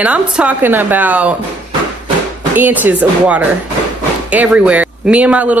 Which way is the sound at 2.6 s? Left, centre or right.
Centre.